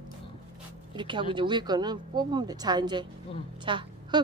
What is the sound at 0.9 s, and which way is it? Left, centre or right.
Speech, centre.